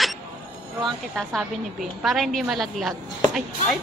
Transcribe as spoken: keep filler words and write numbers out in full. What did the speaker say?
Turuan kita, sabi ni Bin, para hindi malaglag. Ay, Ay.